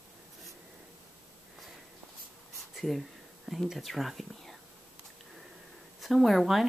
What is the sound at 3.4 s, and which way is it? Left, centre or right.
Speech, centre.